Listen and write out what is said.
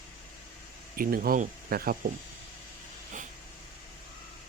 อีกหนึ่งห้องนะครับผม